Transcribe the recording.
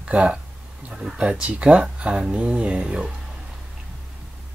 Ga. Jadi bajiga 아니에요.